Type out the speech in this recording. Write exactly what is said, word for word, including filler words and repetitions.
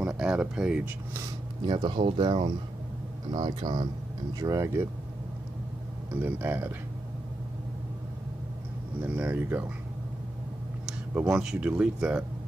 Want to add a page, you have to hold down an icon and drag it and then add, and then there you go. But once you delete that,